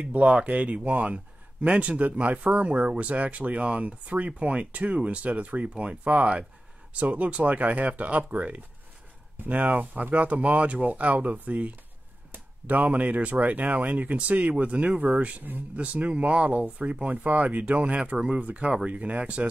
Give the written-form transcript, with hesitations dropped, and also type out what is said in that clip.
Bigbloc 81 mentioned that my firmware was actually on 3.2 instead of 3.5, so it looks like I have to upgrade. Now, I've got the module out of the Dominators right now, and you can see with the new version, this new model 3.5, you don't have to remove the cover. You can access